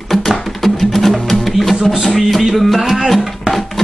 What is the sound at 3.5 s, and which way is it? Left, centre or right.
Music, centre.